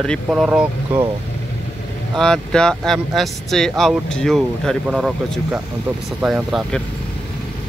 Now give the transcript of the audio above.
Dari Ponorogo. Ada MSC Audio dari Ponorogo juga untuk peserta yang terakhir.